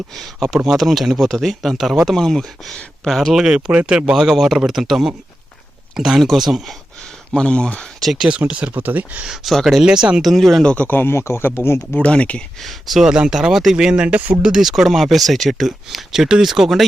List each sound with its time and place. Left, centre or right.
0.2 s speech: centre
3.3 s speech: centre
3.7 s speech: right
4.2 s speech: centre
7.3 s speech: centre
8.3 s speech: right
8.7 s speech: right
9.2 s speech: centre
10.2 s speech: centre
10.6 s speech: centre
10.8 s speech: left
11.9 s speech: left
12.6 s speech: centre
13.1 s speech: centre